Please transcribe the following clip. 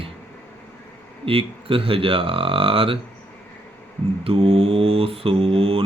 1200۔